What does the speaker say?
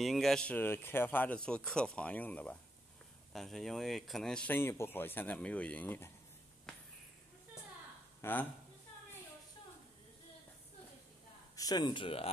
应该是开发着做客房用的吧，但是因为可能生意不好，现在没有营业。不是的。啊？这上面有圣旨是赐给谁的？圣旨啊。